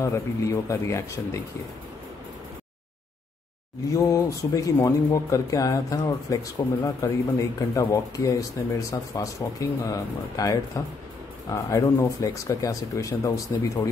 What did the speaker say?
और अभी लियो का रिएक्शन देखिए। लियो सुबह की मॉर्निंग वॉक करके आया था और फ्लेक्स को मिला। करीबन 1 घंटा वॉक किया इसने मेरे साथ, fast walking, tired था। I don't know flex का क्या सिचुएशन था, उसने भी थोड़ी।